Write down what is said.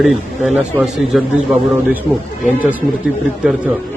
वडील कैलासवासी जगदीश बाबूराव देशमुख यांच्या स्मृतीप्रित्यर्थ.